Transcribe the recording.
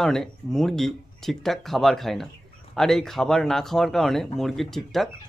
কারণে মুরগি ঠিকঠাক খাবার খায় না, আর এই খাবার না খাওয়ার কারণে মুরগির ঠিকঠাক